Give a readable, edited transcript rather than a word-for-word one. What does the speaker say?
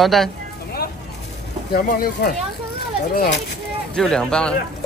蛋。怎么了？2磅6块。你要是饿了就先去吃。就2磅了。